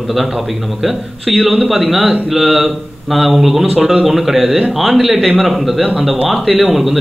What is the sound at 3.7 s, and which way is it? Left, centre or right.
Speech, centre.